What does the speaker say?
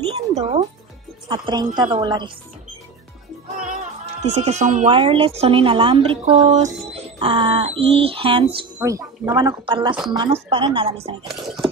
Saliendo a $30. Dice que son wireless, son inalámbricos y hands free. No van a ocupar las manos para nada, mis amigas.